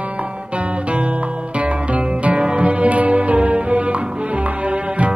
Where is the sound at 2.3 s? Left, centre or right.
Right.